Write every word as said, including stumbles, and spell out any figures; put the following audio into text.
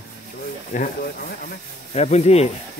นะฮะ และพื้นที่